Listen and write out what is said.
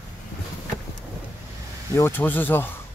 요 조수석.